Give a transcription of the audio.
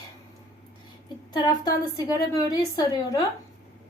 Bir taraftan da sigara böreği sarıyorum.